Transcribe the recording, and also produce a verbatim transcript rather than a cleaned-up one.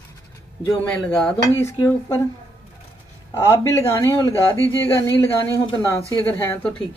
जो मैं लगा दूंगी इसके ऊपर। आप भी लगाने हो लगा दीजिएगा, नहीं लगाने हो तो ना सी, अगर हैं तो ठीक।